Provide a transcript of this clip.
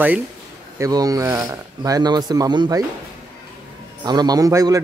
এবং ভাইয়ের নাম হচ্ছে মামুন ভাই। আমরা মামুন ভাই বলে।